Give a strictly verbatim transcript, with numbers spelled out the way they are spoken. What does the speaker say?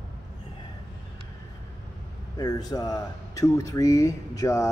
There's uh, two, three job.